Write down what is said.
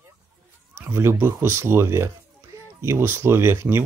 В любых условиях. И в условиях неволи.